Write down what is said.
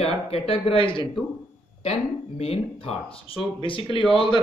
They are categorized into 10 main Thaats. So basically all the